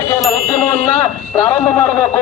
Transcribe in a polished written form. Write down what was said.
ಉದ್ಯಮವನ್ನ ಪ್ರಾರಂಭ ಮಾಡಬೇಕು.